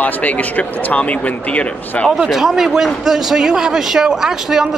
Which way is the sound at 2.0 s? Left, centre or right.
Centre.